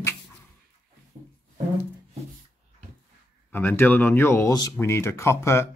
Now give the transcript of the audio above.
And then Dylan, on yours, we need a copper